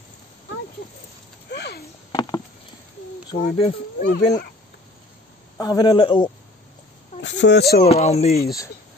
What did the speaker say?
So we've been having a little fertile around these.